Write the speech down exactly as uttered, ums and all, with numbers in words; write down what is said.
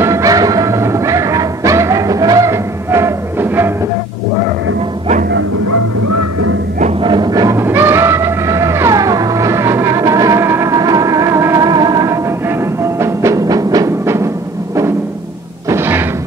(no speech)